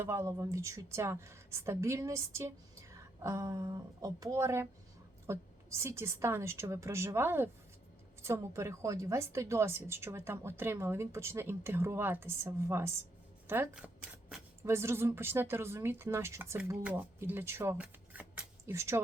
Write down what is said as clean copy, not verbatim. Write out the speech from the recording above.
Давало вам відчуття стабільності, опори. От всі ті стани, що ви проживали в цьому переході, весь той досвід, що ви там отримали, він почне інтегруватися в вас. Так? Ви почнете розуміти, на що це було і для чого, і в що.